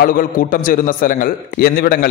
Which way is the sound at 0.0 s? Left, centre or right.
Left.